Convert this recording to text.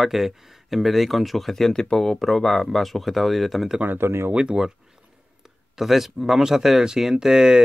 Que en vez de ir con sujeción tipo GoPro va sujetado directamente con el tornillo Whitworth. Entonces vamos a hacer el siguiente